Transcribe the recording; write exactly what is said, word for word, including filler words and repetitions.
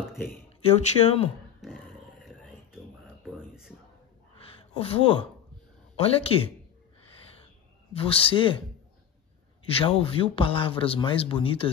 Tem. Eu te amo. É, vai tomar banho. Ô, vô, olha aqui. Você já ouviu palavras mais bonitas?